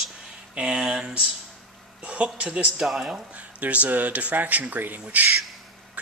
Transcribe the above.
And hooked to this dial, there's a diffraction grating which